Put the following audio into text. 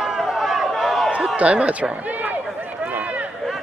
Is that Damo throwing? No.